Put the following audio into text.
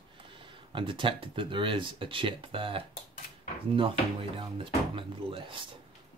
And detected that there is a chip there. There's nothing way down this bottom end of the list.